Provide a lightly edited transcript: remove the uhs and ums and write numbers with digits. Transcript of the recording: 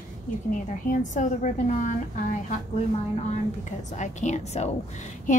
You can either hand sew the ribbon on. I hot glue mine on because I can't hand